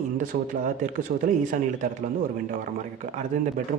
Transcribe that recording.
இந்த சுவத்தில், அதாவது தெற்கு சுவத்தில் ஈசானிய தரத்தில் வந்து ஒரு விண்டோ வர மாதிரி இருக்குது. அடுத்து இந்த பெட்ரூம்.